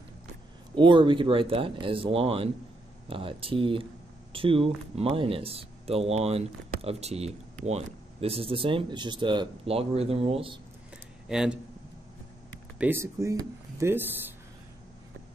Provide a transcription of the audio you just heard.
Or we could write that as ln T2 minus the ln of T1. This is the same, it's just a logarithm rules. And basically this